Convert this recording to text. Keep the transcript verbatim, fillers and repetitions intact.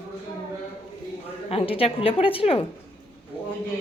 আংটিটা খুলে পড়েছিল।